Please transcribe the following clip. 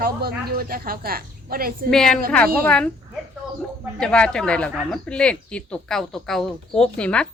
เขาเบิ่งอยู่แต่เขาก็บ่ได้ซื้อ แม่นค่ะ เพราะว่า จะว่าจังไดล่ะเนาะมันเป็นเลขติดตัวเก่าตัวเก่าหกนี่มา